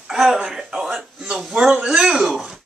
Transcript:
What in the world? Ew!